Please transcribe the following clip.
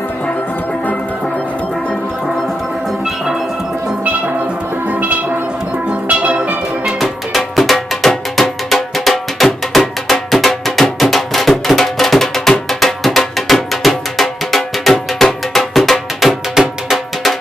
(no speech)